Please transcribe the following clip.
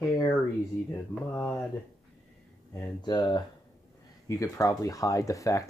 Hair, easy to mod, and you could probably hide the fact